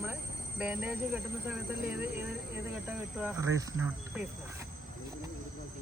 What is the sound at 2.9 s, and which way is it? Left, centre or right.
Speech, centre.